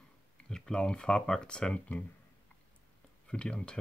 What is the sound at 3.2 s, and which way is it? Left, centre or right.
Speech, left.